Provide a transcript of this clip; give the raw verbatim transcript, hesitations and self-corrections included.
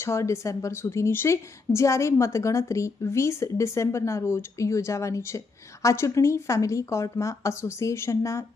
છ ડિસેમ્બર સુધીની છે, જ્યારે મતગણતરી વીસ ડિસેમ્બરના રોજ યોજાવાની છે. આ ચૂંટણી ફેમિલી કોર્ટમાં એસોસિએશનના.